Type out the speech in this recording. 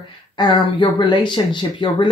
your relationship.